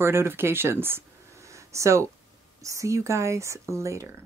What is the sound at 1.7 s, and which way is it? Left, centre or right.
Speech, right.